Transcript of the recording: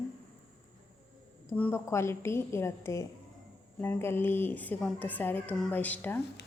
ತುಂಬ ಕ್ವಾಲಿಟಿ ಇರುತ್ತೆ. ನನಗೆ ಅಲ್ಲಿ ಸಿಗುವಂಥ ಸ್ಯಾರಿ ತುಂಬ ಇಷ್ಟ.